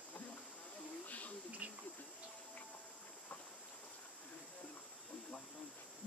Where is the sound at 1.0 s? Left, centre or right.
Left.